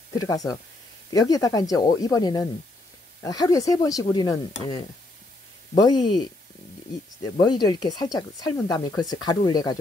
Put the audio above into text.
들어가서 여기에다가 이제 이번에는 하루에 3번씩 우리는 머위를 이렇게 살짝 삶은 다음에 그것을 가루를 내가지고.